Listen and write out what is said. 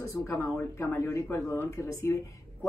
Es un camaleónico algodón que recibe